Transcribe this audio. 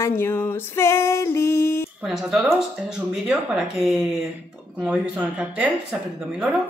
Años feliz. Buenas a todos, este es un vídeo para que, como habéis visto en el cartel, se ha perdido mi loro.